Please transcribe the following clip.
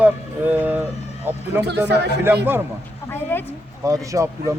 Abdülhamit Han'ı bilen var mı? Evet. Padişah Abdülhamit.